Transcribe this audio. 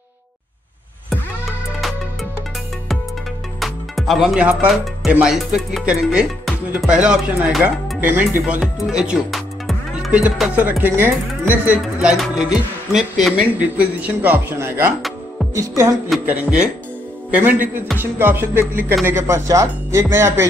अब हम यहाँ पर MIS पे क्लिक करेंगे। इसमें जो पहला ऑप्शन आएगा payment deposit to HO, इस पे जब कर्सर रखेंगे नेक्स्ट एक लाइन खुलेगी जिसमें पेमेंट रिक्विजिशन का ऑप्शन आएगा, इस पे हम क्लिक करेंगे। पेमेंट रिक्विजिशन का ऑप्शन पे क्लिक करने के पश्चात एक नया पेज।